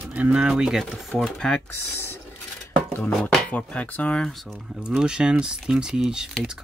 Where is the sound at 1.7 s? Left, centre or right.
Left.